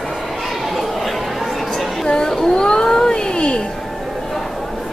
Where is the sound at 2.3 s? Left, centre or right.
Centre.